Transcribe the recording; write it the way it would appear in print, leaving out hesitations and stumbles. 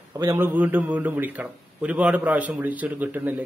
അപ്പൊ നമ്മൾ വീണ്ടും വീണ്ടും വിളിക്കണം. ഒരുപാട് പ്രാവശ്യം വിളിച്ചിട്ട് കിട്ടുന്നില്ല.